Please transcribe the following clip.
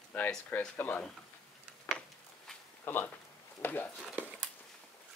Nice, Chris. Come on. Come on. We got you.